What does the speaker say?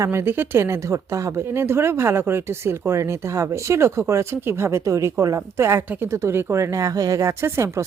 সামনের দিকে টেনে ধরতে হবে। টেনে ধরে ভালো করে একটু সিল করে নিতে হবে। সে লক্ষ্য করেছেন কিভাবে তৈরি করলাম। তো একটা কিন্তু তৈরি করে নেওয়া হয়ে গেছে। সেম।